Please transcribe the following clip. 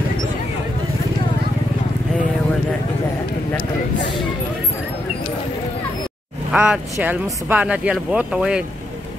ايوا لا اله الا انت. هادشي على المصبانه ديال بوطويل.